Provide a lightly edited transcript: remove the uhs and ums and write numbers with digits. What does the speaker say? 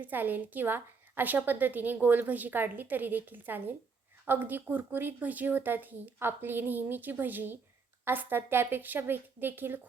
चालेल किंवा अशा पद्धतीने गोल भजी काढली तरी देखील चालेल. अगदी कुरकुरीत भजी होतात ही. आपली नेहमीची भजी असतात त्यापेक्षा देखील.